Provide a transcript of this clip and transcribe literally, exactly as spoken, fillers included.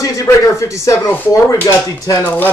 T N T break number fifty-seven oh four. We've got the ten eleven.